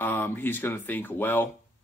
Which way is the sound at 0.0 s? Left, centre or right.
Left.